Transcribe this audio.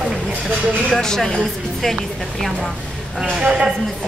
Выставку. Приглашали мы специалиста прямо из мыса.